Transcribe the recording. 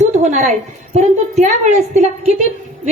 होणार आहे, परंतु त्यावेळेस तिला किती.